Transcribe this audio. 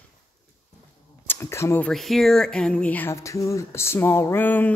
Come over here and we have two small rooms.